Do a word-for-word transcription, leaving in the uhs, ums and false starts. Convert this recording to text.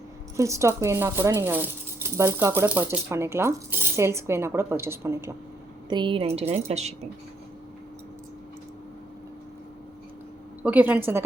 Full stock வேணுன்னா கூட நீங்கள் பல்காக கூட பர்ச்சேஸ் பண்ணிக்கலாம். சேல்ஸ்க்கு வேணால் கூட பர்ச்சேஸ் பண்ணிக்கலாம். Three ninety nine plus shipping. Okay friends, இந்த.